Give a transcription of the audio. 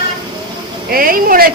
এই মরে।